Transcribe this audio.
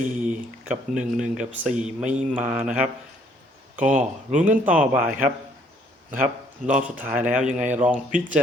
4 กับ 1 1 กับ 4 ไม่มานะครับ ก็ลุ้นกันต่อบ่ายครับ นะครับ รอบสุดท้ายแล้วยังไงลองพิจ